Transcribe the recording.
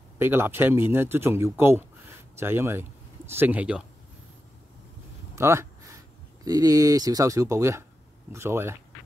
比個瀝青面咧都仲要高，就係因為升起咗。好啦，呢啲小修小補啫，冇所謂啦。